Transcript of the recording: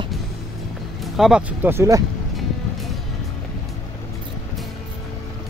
Kha bak chhuk tawh suh le.